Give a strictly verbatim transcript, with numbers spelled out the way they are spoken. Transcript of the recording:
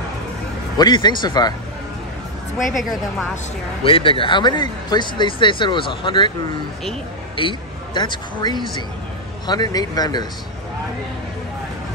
What do you think so far? It's way bigger than last year. Way bigger. How many places they, they said it was a hundred and eight? Eight? That's crazy. hundred and eight vendors.